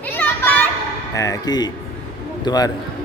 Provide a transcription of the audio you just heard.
হ্যাঁ, কি তোমার?